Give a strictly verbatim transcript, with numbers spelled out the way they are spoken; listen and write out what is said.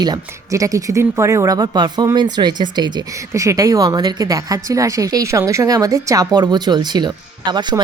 দিলাম, যেটা কিছুদিন পরে ওর আবার পারফরমেন্স রয়েছে স্টেজে, তো সেটাই ও আমাদেরকে দেখাচ্ছিল। আর সেই সেই সঙ্গে সঙ্গে আমাদের চা পর্ব চলছিল। আবার সময়।